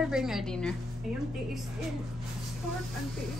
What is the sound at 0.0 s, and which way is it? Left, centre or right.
Speech, centre.